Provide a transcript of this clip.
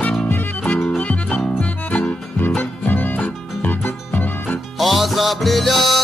Rosa brilhante.